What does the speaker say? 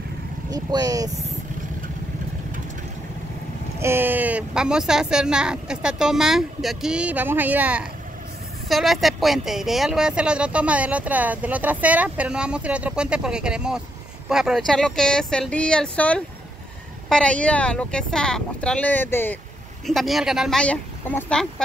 Y pues vamos a hacer esta toma de aquí. Vamos a ir a solo a este puente. Y de allá le voy a hacer la otra toma de la otra acera, pero no vamos a ir a otro puente porque queremos pues aprovechar lo que es el día, el sol, para ir a lo que es a mostrarle desde también el canal Maya cómo está.